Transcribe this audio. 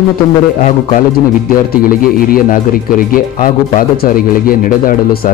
ತೊಂದರೆ ಹಾಗೂ ಕಾಲೇಜಿನ ವಿದ್ಯಾರ್ಥಿಗಳಿಗೆ, ಹಿರಿಯ ನಾಗರಿಕರಿಗೆ ಹಾಗೂ ಪಾದಚಾರಿಗಳಿಗೆ ನಡೆದಾಡಲು.